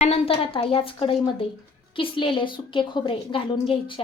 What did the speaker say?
त्यानंतर आता याच कढईमध्ये किसलेले सुके खोबरे घालून घ्यायचे.